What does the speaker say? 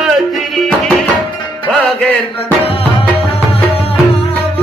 تېرېږي بغیر.